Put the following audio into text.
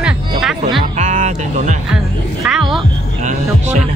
Cov kua fawm no qab kawg nkaus na. Qab os.